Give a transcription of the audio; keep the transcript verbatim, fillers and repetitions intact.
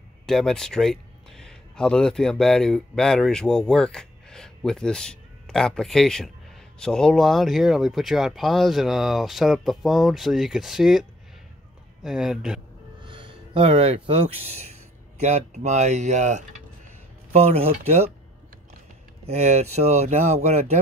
Demonstrate how the lithium battery batteries will work with this application. So hold on here, let me put you on pause and I'll set up the phone so you can see it. And all right, folks, got my uh, phone hooked up, and so now I'm gonna